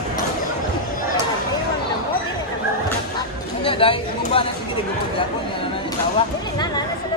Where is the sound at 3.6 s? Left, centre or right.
Centre.